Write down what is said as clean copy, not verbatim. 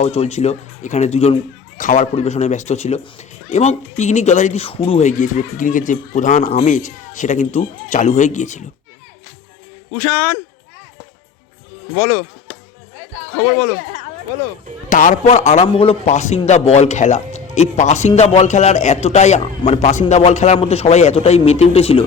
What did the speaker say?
চলছিল, এখানে দুজন খাবার পরিবেশনে ব্যস্ত ছিল এবং পিকনিক যথারীতি শুরু হয়ে গিয়েছিল। পিকনিকের যে প্রধান আমেজ সেটা কিন্তু চালু হয়ে গিয়েছিল। উষান, বলো খবর, বলো বলো। তারপর আরম্ভ হলো passing the ball খেলা। এই passing the ball খেলার এতটাই মানে passing the ball খেলার মধ্যে সবাই এতটাই মেতে উঠেছিল।